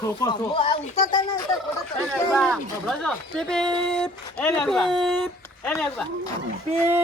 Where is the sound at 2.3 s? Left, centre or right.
Centre.